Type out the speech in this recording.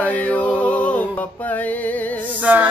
Yo papa ye.